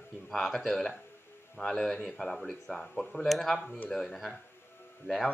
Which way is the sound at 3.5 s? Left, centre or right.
Left.